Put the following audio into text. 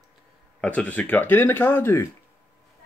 That's such a sick car. Get in the car, dude.